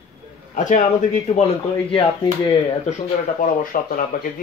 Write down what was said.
আচ্ছা, আমাদেরকে একটু বলেন তো, এই যে আপনি যে এত সুন্দর একটা পরামর্শ আপনার আব্বাকে।